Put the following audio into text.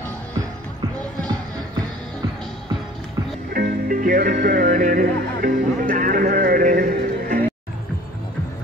Guilt is burning, inside I'm hurting.